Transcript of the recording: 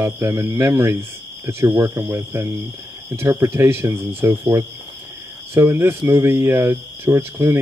Them and memories that you're working with and interpretations and so forth. So in this movie, George Clooney.